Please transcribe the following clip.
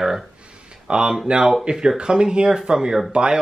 Now, if you're coming here from your bio